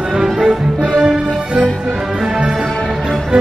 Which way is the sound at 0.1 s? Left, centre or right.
Centre.